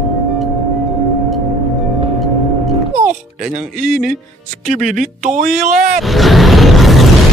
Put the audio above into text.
Oh, dan yang ini Skibidi Toilet.